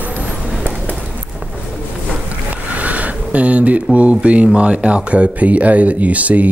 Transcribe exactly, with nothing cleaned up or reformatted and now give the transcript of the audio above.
And it will be my Alco P A that you see.